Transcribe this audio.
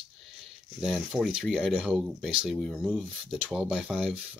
Then 43 Idaho, basically we remove the 12 by 5.